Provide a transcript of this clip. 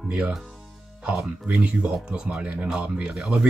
mehr haben, wenn ich überhaupt noch mal einen haben werde. Aber